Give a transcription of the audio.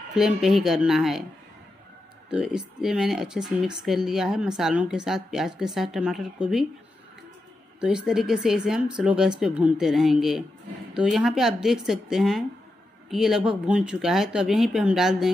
Flame पे ही करना है। तो इससे मैंने अच्छे से मिक्स कर लिया है मसालों के साथ, प्याज के साथ, टमाटर को भी। तो इस तरीके से इसे हम स्लो गैस पे भूनते रहेंगे। तो यहाँ पे आप देख सकते हैं कि ये लगभग भून चुका है। तो अब यहीं पे हम डाल देंगे।